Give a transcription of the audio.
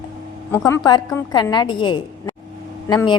முகம் பார்க்கும் கண்ணாடியை நம்.